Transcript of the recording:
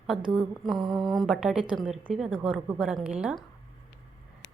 ಅದು ಬಟಾಟೆ ತುಂಬಿರ್ತೀವಿ, ಅದು ಹೊರಗೂ ಬರೋಂಗಿಲ್ಲ.